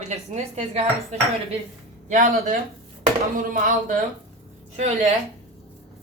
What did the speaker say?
Bilirsiniz. Tezgahın üstüne şöyle bir yağladım. Hamurumu aldım. Şöyle.